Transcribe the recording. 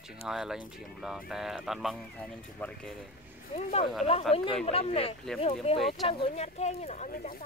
ជាងហើយឥឡូវខ្ញុំច្រៀងម្ដងតែអត់បងថាខ្ញុំច្រៀងបទអីគេទេ បងកន្លោះរុញណាម្ដុំណា ភ្លាមភ្លាមពេកចឹង រុញញ៉ាត់ខេងអត់មានចាក់។